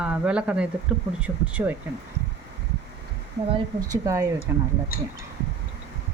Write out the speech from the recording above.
விளக்கெண்ணெய் தொட்டு பிடிச்சி பிடிச்சி வைக்கணும். இந்த மாதிரி பிடிச்சி காய வைக்கணும் எல்லாத்தையும்.